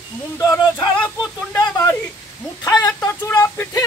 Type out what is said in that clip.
ମୁଣ୍ଡର ଝାଳକୁ ତୁଣ୍ଡେ ମାରି ମୁଠାଏ ତ ଚୂଡ଼ା ପିଠି।